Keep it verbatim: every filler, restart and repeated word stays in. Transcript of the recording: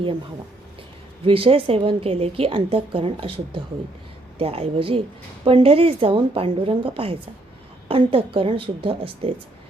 संयम हवा. विषय सेवन केले की अंतःकरण अशुद्ध होईल. त्याऐवजी पंढरीस जाऊन पांडुरंग पाहायचा. अंतःकरण शुद्ध असतेच.